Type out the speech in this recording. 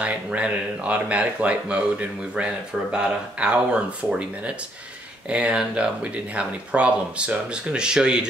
And ran it in automatic light mode, and we've ran it for about an hour and 40 minutes, and we didn't have any problems. So I'm just going to show you.